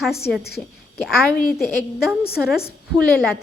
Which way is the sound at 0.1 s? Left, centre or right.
Left.